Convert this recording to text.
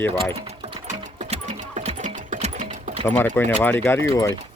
એ ભાઈ, તમારે કોઈને વાડી ગારવી હોય.